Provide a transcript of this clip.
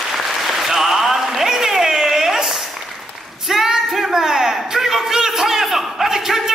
자, ladies! Gentlemen! 그리고 그 사이에서 아직 결정.